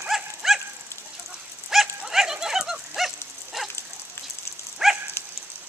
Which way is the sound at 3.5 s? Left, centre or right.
Centre.